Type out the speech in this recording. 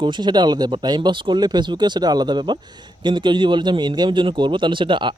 করছে সেটা আলাদা ব্যাপার। টাইম পাস করলে ফেসবুকে সেটা আলাদা ব্যাপার, কিন্তু কেউ যদি বলে যে আমি ইনকামের জন্য করবো, তাহলে সেটা।